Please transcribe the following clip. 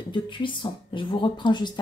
De cuisson. Je vous reprends juste.